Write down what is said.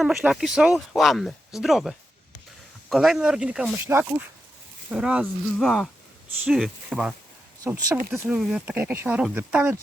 Maślaki są ładne, zdrowe. Kolejna rodzinka maślaków. Raz, dwa, trzy chyba. Są trzy, bo to jest taka jakaś rozdeptane.